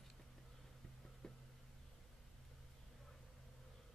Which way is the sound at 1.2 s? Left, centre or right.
Centre.